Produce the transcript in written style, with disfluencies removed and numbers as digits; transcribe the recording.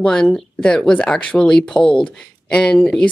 One that was actually polled. And you